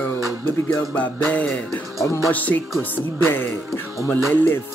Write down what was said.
Baby girl gbà bẹ́ẹ̀, ọmọ ṣe kò sí bẹ́ẹ̀, ọmọ lẹ́lẹ̀.